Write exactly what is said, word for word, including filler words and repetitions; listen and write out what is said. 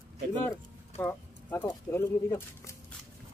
Elmar. Po. Ako, ihulog mo dito.